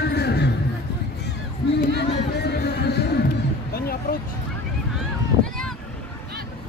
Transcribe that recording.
Can you approach?